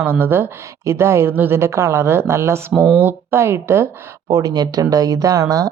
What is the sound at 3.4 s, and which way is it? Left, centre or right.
A woman's voice, right.